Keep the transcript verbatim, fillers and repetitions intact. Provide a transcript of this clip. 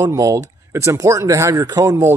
Mold. It's important to have your cone mold.